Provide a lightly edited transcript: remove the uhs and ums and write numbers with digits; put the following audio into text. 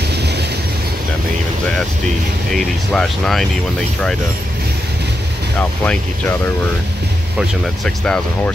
Then even the SD 80/90, when they try to outflank each other, were pushing that 6,000 horsepower.